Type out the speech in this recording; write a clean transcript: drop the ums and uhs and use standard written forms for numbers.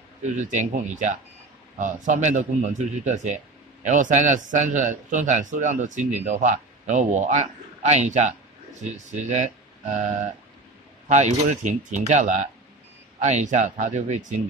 就是监控一下，啊，上面的功能就是这些。然后生产数量的清零的话，然后我按一下时间，它如果是停下来，按一下它就会清。